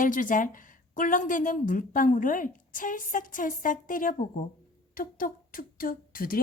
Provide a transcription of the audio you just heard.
조잘 꿀렁대는 물방울을 찰싹찰싹 때려보고 톡톡 툭툭 두드려.